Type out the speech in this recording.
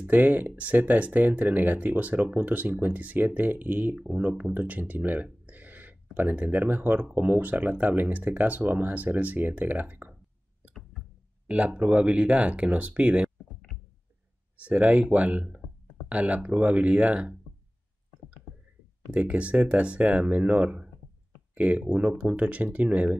Z esté entre negativo 0.57 y 1.89. Para entender mejor cómo usar la tabla en este caso, vamos a hacer el siguiente gráfico. La probabilidad que nos piden será igual a la probabilidad de que z sea menor que 1.89.